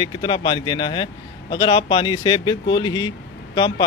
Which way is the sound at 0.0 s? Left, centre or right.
Centre.